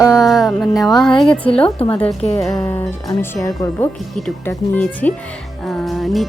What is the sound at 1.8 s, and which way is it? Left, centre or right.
Speech, left.